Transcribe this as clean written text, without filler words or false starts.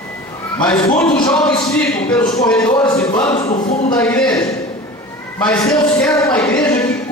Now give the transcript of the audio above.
Mas muitos jovens ficam pelos corredores e bancos no fundo da igreja. Mas Deus quer uma igreja que